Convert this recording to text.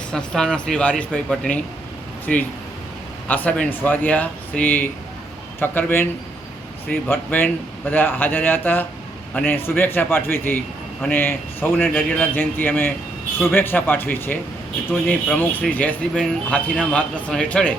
સંસ્થાના શ્રી વારીશભાઈ પટણી, શ્રી આશાબેન સ્વાદિયા, શ્રી ઠક્કરબેન, શ્રી ભટ્ટબેન બધા હાજર રહ્યા હતા અને શુભેચ્છા પાઠવી હતી અને સૌને દરિયાલાલ જયંતિ અમે શુભેચ્છા પાઠવી છે. એટલું જ નહીં, પ્રમુખ શ્રી જયશ્રીબેન હાથીના માર્ગદર્શન હેઠળે.